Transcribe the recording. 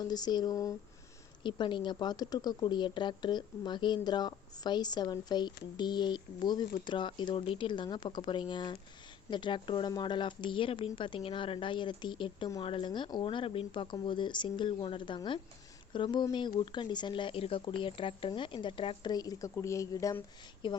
வந்து சேரும். இப்போ நீங்கள் பார்த்துட்ருக்கக்கூடிய tractor Mahindra 575 DI Bhoomiputra. இதோட டீட்டெயில் தாங்க பார்க்க போகிறீங்க. இந்த டிராக்டரோட model of the year அப்படின்னு பார்த்தீங்கன்னா 2008 மாடலுங்க. ஓனர் அப்படின்னு பார்க்கும்போது சிங்கிள் ஓனர் தாங்க. ரொம்பவுமே குட் கண்டிஷனில் இருக்கக்கூடிய டிராக்டருங்க. இந்த டிராக்டர் இருக்கக்கூடிய இடம் இவங்க.